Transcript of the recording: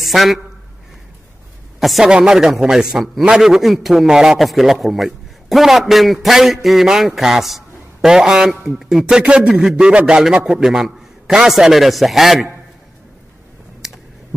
Isagoo nabigan rumaysan, nabigu intuu noolaa qofkii la kulmay kuna dhintay iimaankaas oo aan inta kadib ridooba gaalnimo ku dhiman, kaasaa la yidhaha saxaabi.